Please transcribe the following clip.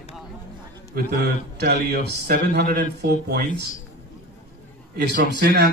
With a tally of 704 points is from St.